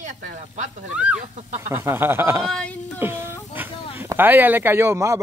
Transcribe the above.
Hasta el zapato se le metió. Ay, no. Ay, ya le cayó más.